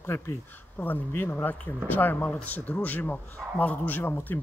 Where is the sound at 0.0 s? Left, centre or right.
Left.